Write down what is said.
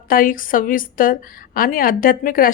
साप्ताहिक सविस्तर आणि आध्यात्मिक.